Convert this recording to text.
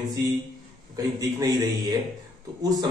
कहीं दिख नहीं रही है, तो उस।